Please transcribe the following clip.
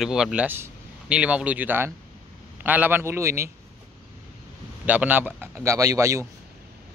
2014. Ini 50 jutaan. Ah, 80 ini. Nggak pernah, nggak payu-payu.